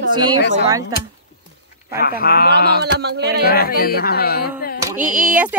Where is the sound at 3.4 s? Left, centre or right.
Left.